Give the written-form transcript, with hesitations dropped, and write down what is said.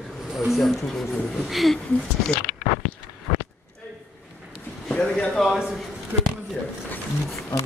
Oh, you see, I have two those over there. Hey, you gotta get all this equipment here.